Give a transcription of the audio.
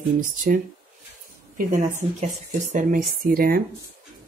Üçün bir dənəsini kəsib göstərmək istəyirəm.